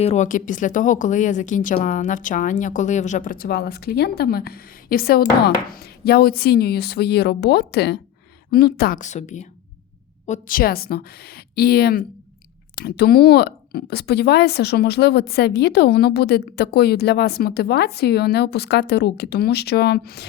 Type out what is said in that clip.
Роки після того, коли я закінчила навчання, коли я вже працювала з клієнтами, і все одно я оцінюю свої роботи, ну так собі, от чесно. І тому сподіваюся, що, можливо, це відео, воно буде такою для вас мотивацією не опускати руки, тому що